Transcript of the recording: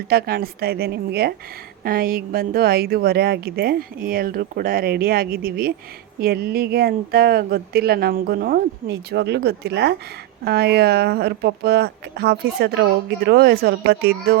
ಉಲ್ಟಾ ಕಾಣಿಸ್ತಾ ಇದೆ ನಿಮಗೆ. ಈಗ ಬಂದು 5:30 ಆಗಿದೆ. ಎಲ್ಲರೂ ಕೂಡ ರೆಡಿ ಆಗಿದ್ದೀವಿ. ಎಲ್ಲಿಗೆ ಅಂತ ಗೊತ್ತಿಲ್ಲ ನಮಗೂ, ನಿಜವಾಗ್ಲೂ ಗೊತ್ತಿಲ್ಲ. ಅವ್ರ ಪಪ್ಪ ಆಫೀಸ್ ಹತ್ರ ಹೋಗಿದ್ರು, ಸ್ವಲ್ಪ ತಿದ್ದು.